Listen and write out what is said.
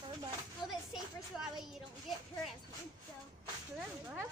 But a little bit safer so that way you don't get hurt as much. So go ahead.